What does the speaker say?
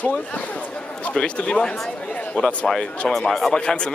Holen. Ich berichte lieber. Oder zwei, schauen wir mal. Aber keins.